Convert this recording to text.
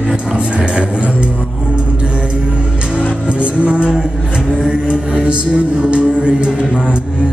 I've had a long day with my crazy worried mind.